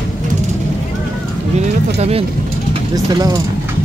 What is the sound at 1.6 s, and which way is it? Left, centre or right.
Speech, right.